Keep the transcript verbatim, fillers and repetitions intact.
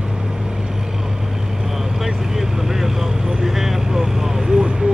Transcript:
Uh, thanks again to the mayor's office on behalf of uh, Ward four.